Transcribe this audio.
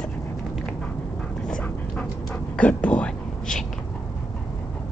Sit. Good boy. Shake.